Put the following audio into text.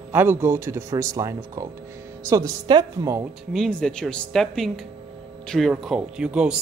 I will go to the first line of code. So the step mode means that you're stepping through your code. You go